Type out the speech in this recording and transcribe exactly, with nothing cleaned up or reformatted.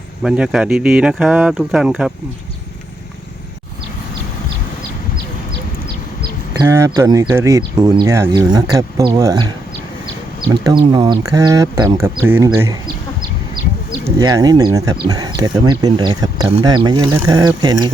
บรรยากาศดีๆนะครับ ทุกท่านครับ ครับตอนนี้ก็รีดปูนยากอยู่นะครับ เพราะว่า มันต้องนอนครับต่ำกับพื้นเลย ยากนิดหนึ่งนะครับ แต่ก็ไม่เป็นไรครับทำได้มาเยอะแล้วครับแค่นี้